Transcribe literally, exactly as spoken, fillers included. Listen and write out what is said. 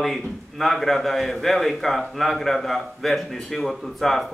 Ali nagrada je velika nagrada, večni život u Carstvu.